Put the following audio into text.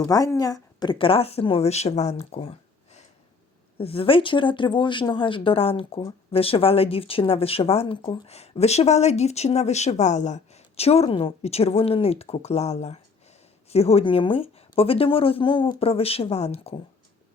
Прикрасимо вишиванку. З вечора тривожного аж до ранку вишивала дівчина вишиванку, вишивала дівчина вишивала, чорну і червону нитку клала. Сьогодні ми поведемо розмову про вишиванку.